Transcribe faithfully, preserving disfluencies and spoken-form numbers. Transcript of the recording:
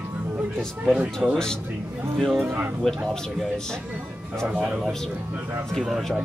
Like this buttered toast filled with lobster, guys. That's a lot of lobster. Let's give that a try.